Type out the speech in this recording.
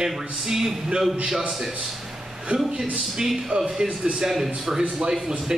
And received no justice. Who can speak of his descendants, for his life was taken?